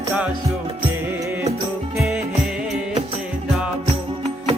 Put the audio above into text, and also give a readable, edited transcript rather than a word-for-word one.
সুখে দুঃখে হেসে যাব।